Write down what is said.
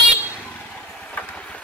(no speech)